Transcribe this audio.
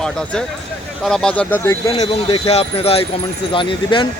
হাট আছে, তারা বাজারটা দেখবেন এবং দেখে আপনারা এই কমেন্টসে জানিয়ে দিবেন।